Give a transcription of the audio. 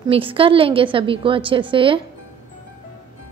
Mix कर लेंगे सभी को अच्छे से।